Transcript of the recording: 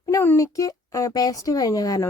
പിന്നെ ഉണ്ണിക്ക് പേസ്റ്റ് കഴിഞ്ഞ കാരണം.